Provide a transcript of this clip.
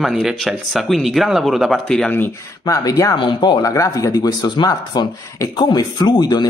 Maniera eccelsa. Quindi gran lavoro da parte di Realme. Ma vediamo un po' la grafica di questo smartphone e come è fluido nel